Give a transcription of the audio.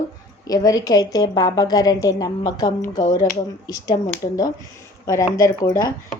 ఎవరికైతే బాబాగారంటే నమ్మకం, గౌరవం, ఇష్టం ఉంటుందో వారందరూ కూడా.